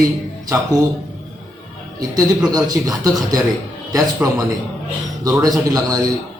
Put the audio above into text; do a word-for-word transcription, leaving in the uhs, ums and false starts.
चाकू इत्यादी प्रकारची घातक हत्यारे, त्याचप्रमाणे दरोड्यासाठी लागणारी.